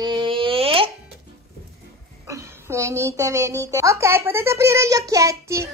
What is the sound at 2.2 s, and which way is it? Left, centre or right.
A woman's voice, centre.